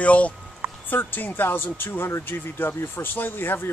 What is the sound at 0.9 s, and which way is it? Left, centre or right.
Speech, left.